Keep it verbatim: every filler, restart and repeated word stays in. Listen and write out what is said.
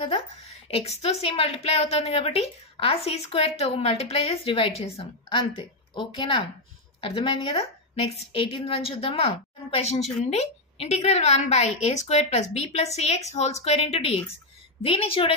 కదా, ఎక్స్తో C multiply అవుతుంది కాబట్టి ఆ సి స్క్వేర్తో మల్టిప్లై చేసి డివైడ్ చేసాం అంతే. ఓకేనా, అర్థమైంది కదా. Next eighteenth one చూద్దామా. క్వశ్చన్ చూడండి, integral one by a square plus b plus c x whole square into dx. దీన్ని చూడ.